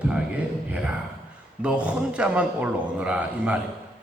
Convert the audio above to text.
못하게 해라. 너 혼자만 올라오너라 이 말입니다.